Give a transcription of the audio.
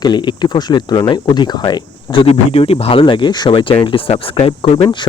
একটি ফসলের তুলনায় অধিক হয়। যদি ভিডিওটি ভালো লাগে সবাই চ্যানেলটি সাবস্ক্রাইব করবেন।